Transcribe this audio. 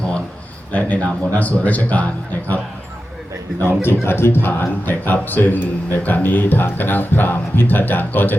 และในนามหัวหน้าส่วนราชการนะครับ น้อมจิตอธิษฐานนะครับ ซึ่งในการนี้ทางคณะพราหมณ์พิธาจารย์ก็จะ